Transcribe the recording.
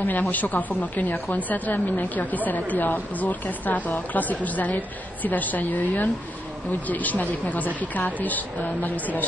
Remélem, hogy sokan fognak jönni a koncertre, mindenki, aki szereti az orchesztrát, a klasszikus zenét, szívesen jöjjön, úgy ismerjék meg az Epikát is, nagyon szívesen.